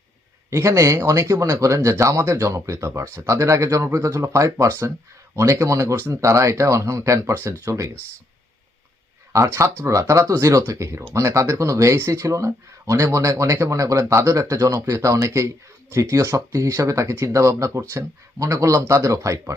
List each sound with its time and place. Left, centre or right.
0.5 s speech: right
9.8 s speech: right